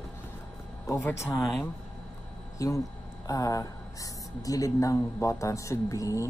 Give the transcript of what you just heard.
Over time, yung gilid ng button should be